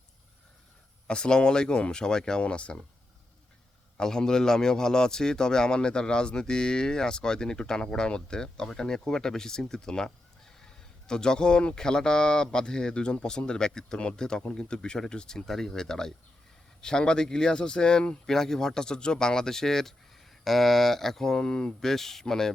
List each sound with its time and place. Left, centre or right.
1.0 s a man's voice: centre
3.9 s a man's voice: centre
11.1 s a man's voice: centre